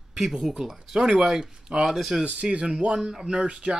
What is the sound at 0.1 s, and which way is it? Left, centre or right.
Speech, centre.